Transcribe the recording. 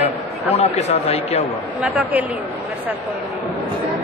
कौन आपके साथ आई, क्या हुआ? मैं तो अकेली हूँ, मेरे साथ कोई नहीं।